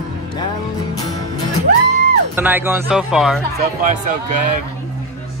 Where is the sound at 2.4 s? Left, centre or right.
Centre.